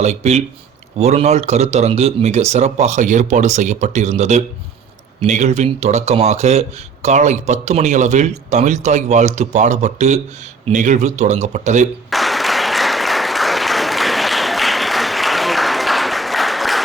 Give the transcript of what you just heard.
தலைப்பில் ஒரு நாள் கருத்தரங்கு மிக சிறப்பாக ஏற்பாடு செய்யப்பட்டிருந்தது. நிகழ்வின் தொடக்கமாக காலை 10 மணியளவில் தமிழ்தாய் வாழ்த்து பாடப்பட்டு நிகழ்வு தொடங்கப்பட்டது.